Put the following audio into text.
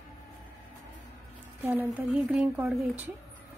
त्यानंतर ही green cord घ्यायची.